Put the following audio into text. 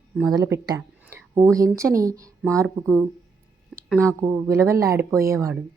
మొదలుపెట్టా. ఊహించని మార్పుకు నాకు విలవిల్లాడిపోయేవాడు.